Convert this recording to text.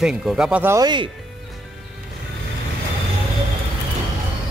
Cinco. ¿Qué ha pasado hoy?